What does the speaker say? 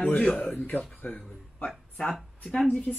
dur. Ouais, à une carte près, oui. Ouais, c'est quand même difficile.